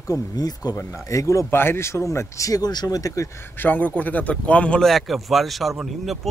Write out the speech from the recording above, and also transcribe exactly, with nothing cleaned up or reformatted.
Miss করবেন না। এগুলো বাইরের শোরুম না, যে কোনো শোরুমে থেকে সংগ্রহ করতে আপনার কম হলো একেবারে সর্বনিম্ন।